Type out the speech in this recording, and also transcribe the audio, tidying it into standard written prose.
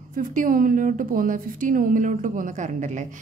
50 ഓമിലോട്ട് പോകുന്ന, 15 ഓമിലോട്ട് പോകുന്ന കറണ്ടല്ലേ?